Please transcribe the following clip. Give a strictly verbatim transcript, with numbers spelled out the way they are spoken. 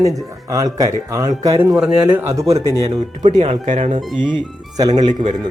ആൾക്കാർ ആൾക്കാരെന്ന് പറഞ്ഞാൽ അതുപോലെ തന്നെയാണ്, ഒറ്റപ്പടി ആൾക്കാരാണ് ഈ സ്ഥലങ്ങളിലേക്ക് വരുന്നത്.